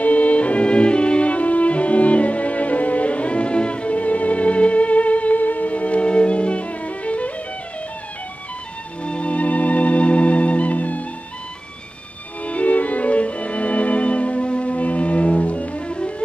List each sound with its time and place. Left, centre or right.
0.0 s music: left
9.0 s music: left
12.4 s violin: left